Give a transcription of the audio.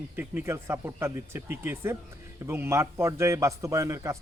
Technical সাপোর্টটা দিচ্ছে PKSF এবং মাঠ পর্যায়ে বাস্তবায়নের কাজ।